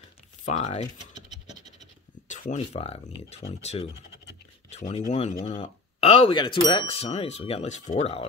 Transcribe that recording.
5, 25. We need 22, 21, 1 up. Oh, we got a 2X. All right, so we got at least $4.